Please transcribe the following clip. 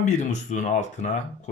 Bir musluğun altına.